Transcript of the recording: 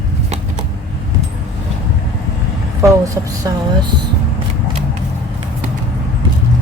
Four of Swords.